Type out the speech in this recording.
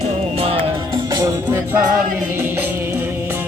তোমায় বলতে পারিনি।